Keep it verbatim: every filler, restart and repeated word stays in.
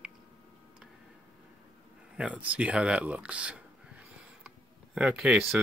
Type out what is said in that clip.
Now let's see how that looks. Okay, so